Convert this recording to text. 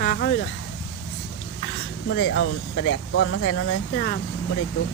าเขาอยู่ละ ไม่ได้เอาปลาแดกตอนมาใส่เนาะเลย จ้า ไม่ได้จุก